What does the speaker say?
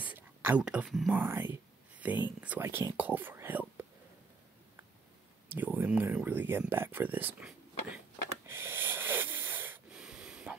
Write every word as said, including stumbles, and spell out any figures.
Out of my thing, so I can't call for help. Yo, I'm gonna really get back for this.